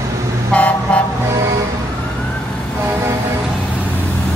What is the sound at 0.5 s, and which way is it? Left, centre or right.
Vehicle, centre.